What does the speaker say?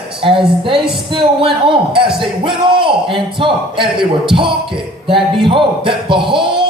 As they still went on. As they went on. And talked. And they were talking. That behold. That behold.